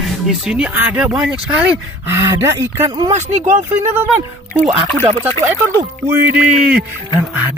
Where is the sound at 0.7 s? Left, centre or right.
Right.